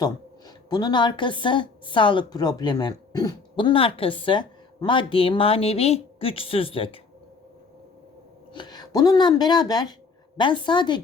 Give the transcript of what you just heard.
Bunun arkası sağlık problemi. Bunun arkası maddi manevi güçsüzlük. Bununla beraber ben sadece